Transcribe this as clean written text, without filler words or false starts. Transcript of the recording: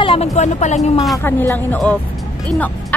Malaman ko ano pa lang yung mga kanilang ino-off.